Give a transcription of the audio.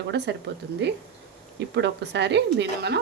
కూడా సరిపోతుంది. ఇప్పుడు ఒకసారి దీన్ని మనం